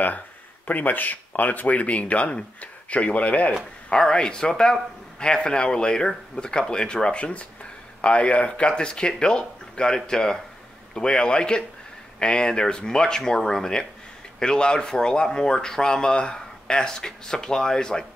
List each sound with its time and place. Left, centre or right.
0.7 s speech: left
3.9 s speech: centre